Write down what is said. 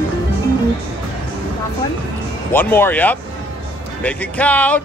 Last one? One more, yep. Make it count.